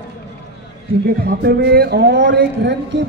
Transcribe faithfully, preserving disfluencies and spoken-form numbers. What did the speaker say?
Team के खाते में और एक रन की।